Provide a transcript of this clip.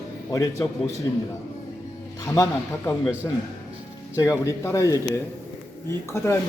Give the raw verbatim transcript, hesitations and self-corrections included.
어릴 적 모습입니다. 다만 안타까운 것은 제가 우리 딸아이에게 이 커다란